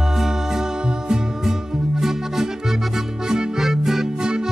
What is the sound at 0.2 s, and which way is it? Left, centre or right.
Music, centre.